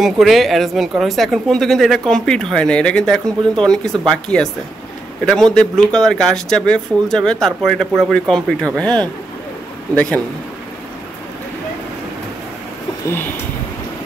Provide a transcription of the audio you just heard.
করে অ্যারেঞ্জমেন্ট করা হয়েছে। এখন পর্যন্ত কিন্তু এটা কমপ্লিট হয় না, এটা কিন্তু এখন পর্যন্ত অনেক কিছু বাকি আছে। এটার মধ্যে ব্লু কালার গাছ যাবে, ফুল যাবে, তারপর এটা পুরোপুরি কমপ্লিট হবে। হ্যাঁ দেখেন।